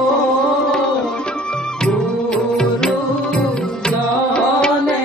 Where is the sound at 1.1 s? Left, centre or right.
Left.